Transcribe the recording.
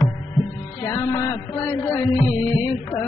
श्यामपदने।